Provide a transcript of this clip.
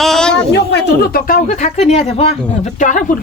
ยกไปตัวดูตัวเก่าคือคักขึ้นเนี่ยแต่พ่อเออจอทั้งพุ่น